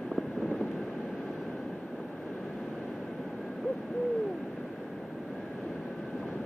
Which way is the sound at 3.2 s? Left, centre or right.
Centre.